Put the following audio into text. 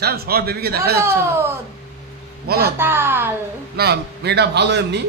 সবার বেবিকে দেখা যাচ্ছে না। বলো। না, মেয়েটা ভালো এমনি।